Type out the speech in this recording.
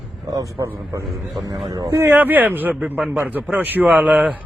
Dobrze, bardzo bym prosił, żeby pan nie nagrywał. Ja wiem, żebym pan bardzo prosił, ale.